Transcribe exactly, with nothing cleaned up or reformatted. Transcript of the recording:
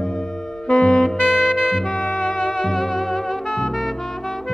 (no speech)